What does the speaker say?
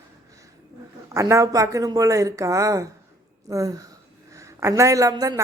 அண்ணாவை பார்க்கணும் போல இருக்கா? அண்ணா இல்லாமல் தான்.